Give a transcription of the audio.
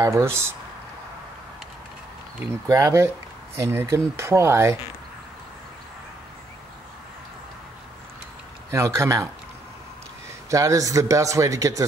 Grabbers. You can grab it and you're going to pry and it'll come out. That is the best way to get this.